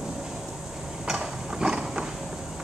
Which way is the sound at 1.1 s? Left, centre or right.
Centre.